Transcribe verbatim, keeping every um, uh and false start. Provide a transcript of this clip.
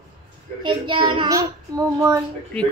Momos.